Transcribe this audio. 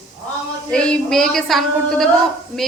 এই মেয়েকে স্নান করতে দেবো। মেয়ে।